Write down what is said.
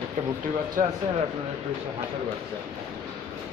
একটা ভুট্টির বাচ্চা আছে আর আপনার একটা হচ্ছে হাঁসের বাচ্চা।